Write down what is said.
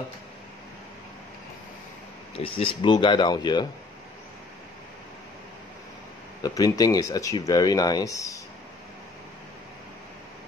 Is this blue guy down here. The printing is actually very nice.